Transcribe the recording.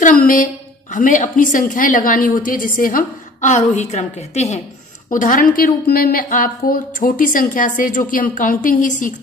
क्रम में हमें अपनी संख्याएं लगानी होती है, जिसे हम आरोही क्रम कहते हैं। उदाहरण के रूप में मैं आपको छोटी संख्या से, जो कि हम काउंटिंग ही सीखते।